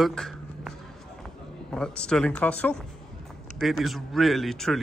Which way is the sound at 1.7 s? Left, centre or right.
Centre.